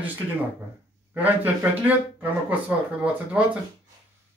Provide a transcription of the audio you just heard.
Практически одинаковая. Гарантия 5 лет, промокод сварка 2020.